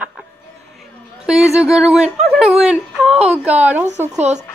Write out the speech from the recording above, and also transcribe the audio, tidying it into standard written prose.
Please, I'm gonna win. I'm gonna win. Oh god, I'm so close.